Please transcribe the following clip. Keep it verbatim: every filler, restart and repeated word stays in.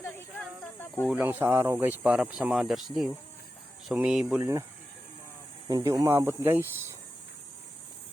Kulang sa araw guys para sa Mother's Day. Oh. Sumibol na. Hindi umabot guys.